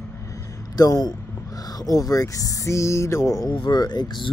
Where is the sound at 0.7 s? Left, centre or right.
Left.